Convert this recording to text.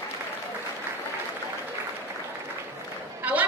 I want